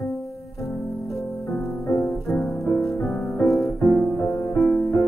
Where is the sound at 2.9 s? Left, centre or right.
Left.